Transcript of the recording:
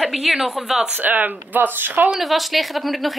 We hebben hier nog wat schone was liggen. Dat moet ik nog